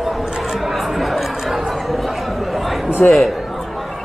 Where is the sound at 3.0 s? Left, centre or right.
Left.